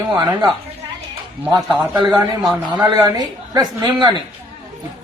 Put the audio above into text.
అనంగా మా తాతలు కానీ మా నాన్నలు కానీ ప్లస్ మేము కానీ.